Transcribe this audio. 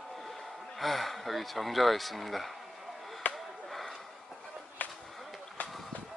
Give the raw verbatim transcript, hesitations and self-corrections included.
하, 여기 정자가 있습니다.